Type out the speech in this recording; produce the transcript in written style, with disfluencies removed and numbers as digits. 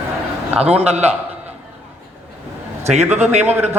അതുകൊണ്ടല്ല, ചെയ്തത് നിയമവിരുദ്ധ.